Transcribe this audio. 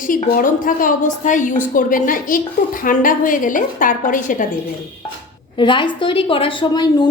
বেশি গরম থাকা অবস্থায় ইউজ করবেন না, একটু ঠান্ডা হয়ে গেলে তারপরেই সেটা দেবেন। রাইস তৈরি করার সময় নুন।